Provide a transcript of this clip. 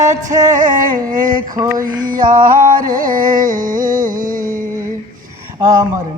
গেছে খইয়া রে আমার।